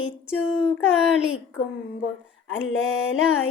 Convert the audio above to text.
കളിക്കുമ്പോൾ അല്ലലായി.